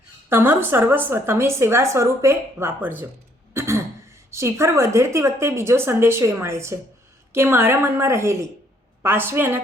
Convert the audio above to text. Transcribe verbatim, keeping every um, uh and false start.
તમારું સર્વસ્વ તમે સેવા સ્વરૂપે વાપરજો. શ્રીફળ વધેરતી વખતે બીજો સંદેશો એ મળે છે કે મારા મનમાં રહેલી પાશવી અને